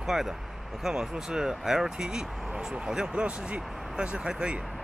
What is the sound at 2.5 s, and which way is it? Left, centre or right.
Speech, centre.